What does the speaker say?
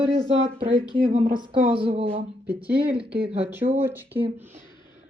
Вирізати, про які я вам розказувала. Петельки, гачочки.